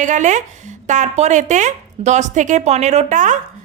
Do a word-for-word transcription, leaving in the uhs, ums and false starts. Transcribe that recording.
গেলে তারপর এতে দশ থেকে পনেরোটা।